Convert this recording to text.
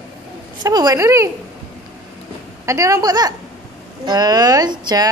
Siapa buat Nuri? Ada orang buat tak?